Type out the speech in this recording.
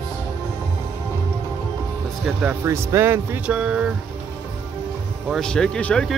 Let's get that free spin feature. Or shaky, shaky.